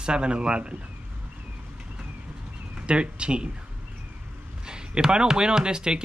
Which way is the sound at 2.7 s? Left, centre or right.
Right.